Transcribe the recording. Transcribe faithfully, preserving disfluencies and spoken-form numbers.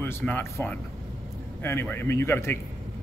Was not fun. Anyway, I mean, you got to take.